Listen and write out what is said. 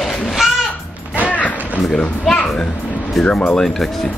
I'm going to get him. Your grandma Elaine texted you.